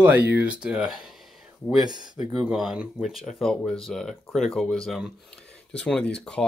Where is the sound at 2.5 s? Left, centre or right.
Centre.